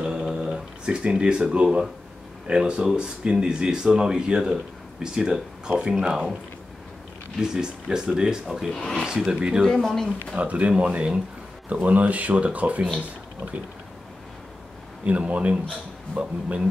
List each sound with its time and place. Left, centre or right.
0.0 s a sound: centre
2.4 s speech: centre
7.3 s speech: centre
8.7 s speech: centre
9.0 s speech: centre
9.7 s speech: centre
10.3 s speech: right
15.0 s speech: right